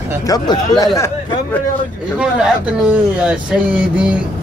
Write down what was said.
كمل. لا لا كمل يا رجل. يقول عطني يا سيدي.